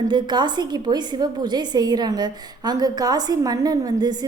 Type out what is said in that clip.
வந்து காசிக்கு போய் சிவபூஜை செய்கிறாங்க. அங்கே காசி மன்னன் வந்து.